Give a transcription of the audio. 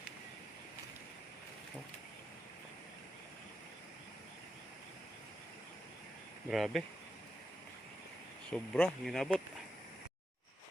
Oh. Grabe. Sobra, inabot.